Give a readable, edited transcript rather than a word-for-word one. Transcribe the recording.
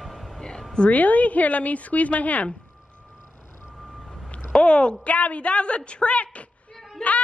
Yeah. Really? Here, let me squeeze my hand. Oh, Gabby, that was a trick! No.